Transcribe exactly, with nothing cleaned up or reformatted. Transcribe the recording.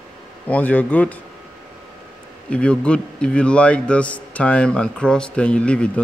Once you're good, if you're good, if you like this time and cross, then you leave it. Don't.